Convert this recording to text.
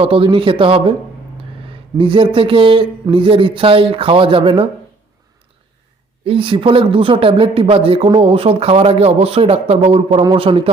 ততদিনই খেতে হবে, নিজের থেকে নিজের ইচ্ছায় খাওয়া যাবে না। এই সিফোলেক্স 200 ট্যাবলেটটি বা যে কোনো ঔষধ খাওয়ার আগে অবশ্যই ডাক্তারবাবুর পরামর্শ নিতে।